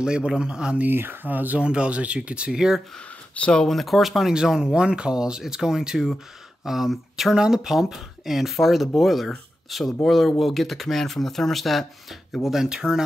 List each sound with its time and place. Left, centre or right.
0.0 s speech: centre
0.8 s speech: right
1.6 s speech: right
3.3 s speech: left
3.6 s speech: centre
4.3 s speech: centre
12.4 s speech: centre